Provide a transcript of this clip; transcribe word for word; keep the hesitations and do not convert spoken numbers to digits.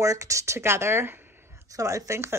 Worked together. So I think that